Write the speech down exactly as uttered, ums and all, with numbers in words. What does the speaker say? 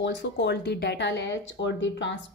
Also called the data latch or the trans.